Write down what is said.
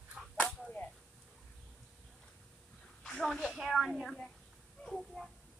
Don't go yet. You're gonna get hair on you.